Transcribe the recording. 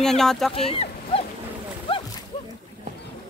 Nyocok iki.